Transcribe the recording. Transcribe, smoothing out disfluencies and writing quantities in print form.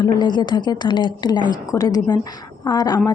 ভালো লেগে থাকে তাহলে একটি লাইক করে দিবেন। আর আমার।